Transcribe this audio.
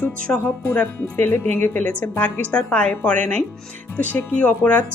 সহ পুরা ফেলে ভেঙে ফেলেছে। ভাগ্যিস তার পায়ে পড়ে নাই। তো সে কি অপরাধ।